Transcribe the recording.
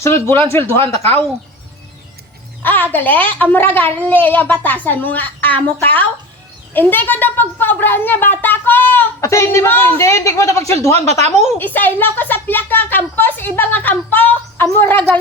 Sunod bulan, swelduhan ta kaw. Ah, gali, amo ra gali ya batasan mo nga amo kaw. Indi ko daw pagpaobrahan nga bata ko. Ate, hindi ko man ta pagswelduhan bata mo. Isaylo ko sa pihak nga kampo, sa iba nga kampo. Amo ra gali.